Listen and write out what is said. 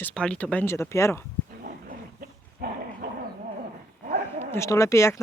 Spali, to będzie dopiero. Zresztą lepiej jak